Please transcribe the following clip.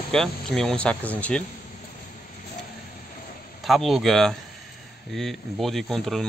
2018-yil. Tabloga и body control.